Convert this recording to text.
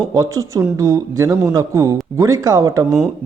వచ్చుచుండు దినమునకు గురి కావటము.